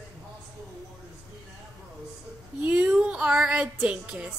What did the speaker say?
You are a dinkus.